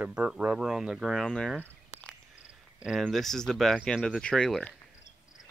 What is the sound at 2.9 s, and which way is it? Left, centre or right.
Speech, centre.